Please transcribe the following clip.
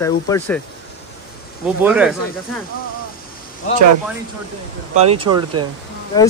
ऊपर से वो बोल रहा है। चार पानी छोड़ते हैं।